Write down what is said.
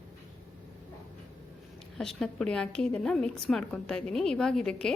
ಅರ್ಶಿನದ ಪುಡಿ ಹಾಕಿ ಇದನ್ನು ಮಿಕ್ಸ್ ಮಾಡ್ಕೊತಾ ಇದ್ದೀನಿ. ಇವಾಗ ಇದಕ್ಕೆ